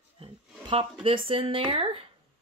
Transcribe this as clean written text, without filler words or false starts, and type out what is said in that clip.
And pop this in there.